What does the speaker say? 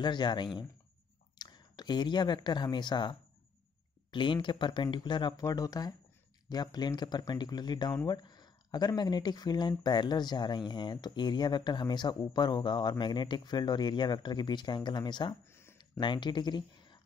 जा रही हैं तो एरिया वेक्टर हमेशा प्लेन के परपेंडिकुलर अपवर्ड होता है या प्लेन के परपेंडिकुलरली डाउनवर्ड। अगर magnetic field line parallel जा रही हैं तो एरिया वेक्टर हमेशा ऊपर होगा और मैग्नेटिक फील्ड और एरिया वेक्टर के बीच का एंगल हमेशा 90 डिग्री।